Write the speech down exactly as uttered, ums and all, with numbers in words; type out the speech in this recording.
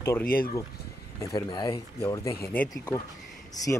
Riesgo, enfermedades de orden genético. Siempre.